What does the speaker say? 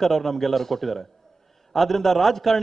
ಅವರು ನಮ್ಗೆಲ್ಲರೂ ಕೊಟ್ಟಿದ್ದಾರೆ. ಆದ್ರಿಂದ ರಾಜಕಾರಣಿ.